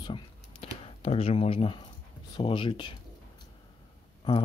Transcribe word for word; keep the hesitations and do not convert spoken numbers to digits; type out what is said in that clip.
Также можно сложить.